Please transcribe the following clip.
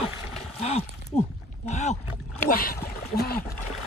Wow, wow, wow, wow.